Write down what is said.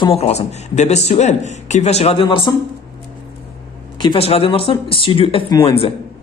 Monochrome. دابا السؤال كيفاش غادي نرسم C de f moins un؟